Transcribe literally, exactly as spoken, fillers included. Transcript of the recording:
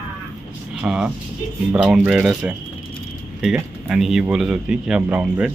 हा ब्राऊन ब्रेडच आहे, ठीक आहे. आणि ही बोलत होती की हा ब्राऊन ब्रेड.